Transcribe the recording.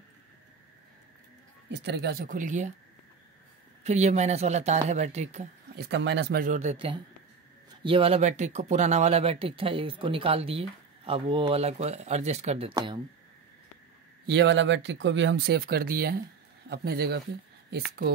इस तरीक़ा से खुल गया। फिर ये माइनस वाला तार है बैटरी का, इसका माइनस में जोड़ देते हैं। ये वाला बैटरी को, पुराना वाला बैटरी था, इसको निकाल दिए, अब वो वाला को एडजस्ट कर देते हैं हम। ये वाला बैटरी को भी हम सेव कर दिए हैं अपने जगह पे। इसको।